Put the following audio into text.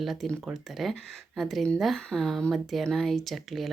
ತಿನ್ಕೊಳ್ತಾರೆ. ಅದರಿಂದ ಮಧ್ಯಾಹ್ನ ಈ ಚಕ್ಲಿ ಎಲ್ಲ.